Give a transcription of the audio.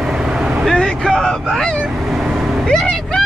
Here he come, baby. Here he come.